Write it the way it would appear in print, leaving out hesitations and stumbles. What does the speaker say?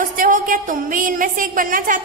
सोचते हो, क्या तुम भी इनमें से एक बनना चाहते?